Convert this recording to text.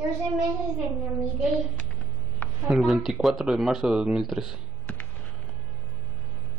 12 meses de Navidad. El 24 de marzo de 2013.